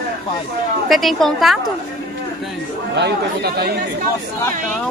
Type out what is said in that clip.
Você tem contato? Tem. Aí o teu contato aí, gente. Cartão.